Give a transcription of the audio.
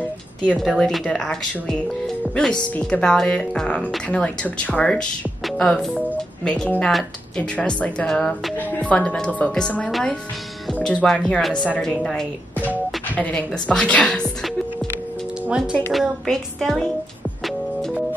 The ability to actually really speak about it kind of like took charge of making that interest like a fundamental focus in my life, which is why I'm here on a Saturday night editing this podcast. Want to take a little break, Stelly?